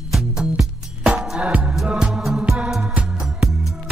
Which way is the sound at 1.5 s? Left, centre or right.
Centre.